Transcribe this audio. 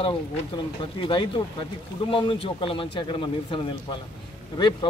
కోరుతున్నాం. ప్రతి రైతు ప్రతి కుటుంబం నుంచి ఒకళ్ళ మంచి అక్కడ మన నిరసన నిలపాలి. రేపు.